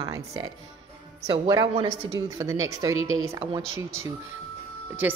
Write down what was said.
Mindset. So what I want us to do for the next 30 days, I want you to just